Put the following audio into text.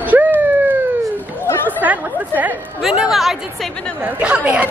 What's the scent? What's the scent? Vanilla. I did say vanilla. Got me a